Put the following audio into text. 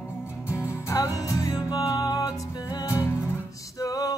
Hallelujah, my heart's been stolen.